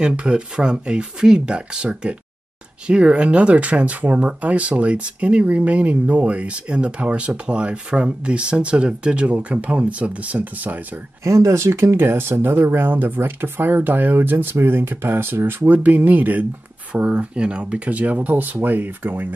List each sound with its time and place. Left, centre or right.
0.0 s speech: right
11.2 s speech: right
16.9 s speech: right